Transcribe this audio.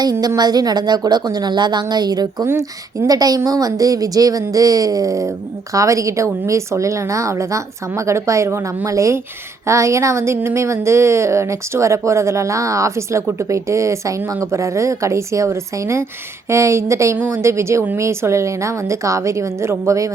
இந்த மாதிரி நடந்தால் கூட கொஞ்சம் நல்லா தாங்க இருக்கும். இந்த டைமும் வந்து விஜய் வந்து காவேரி கிட்ட உண்மையை சொல்லலைன்னா அவ்வளோதான், செம்ம கடுப்பாயிருவோம் நம்மளே. ஏன்னா வந்து இன்னுமே வந்து நெக்ஸ்ட்டு வர போகிறதுலலாம் ஆஃபீஸில் கூப்பிட்டு போயிட்டு சைன் வாங்க போகிறாரு, கடைசியாக ஒரு சைனு. இந்த டைமும் வந்து விஜய் உண்மையை சொல்லலைன்னா வந்து காவேரி வந்து ரொம்பவே.